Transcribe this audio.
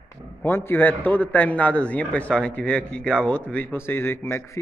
Quando tiver toda terminadazinha, pessoal, a gente vem aqui e grava outro vídeo para vocês verem como é que fica.